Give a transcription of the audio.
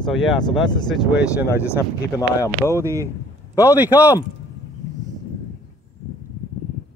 So yeah, so that's the situation. I just have to keep an eye on Bodie. Bodie, come!